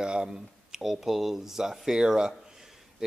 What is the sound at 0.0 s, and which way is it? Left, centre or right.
Speech, right.